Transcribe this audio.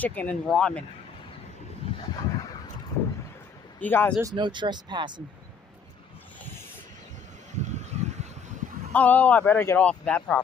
Chicken and ramen. You guys, there's no trespassing. Oh, I better get off of that property.